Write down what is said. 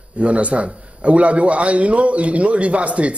You understand? I will have been, and you know Rivers State.